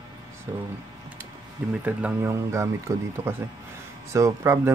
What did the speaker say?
So limited lang yung gamit ko dito kasi. So problem.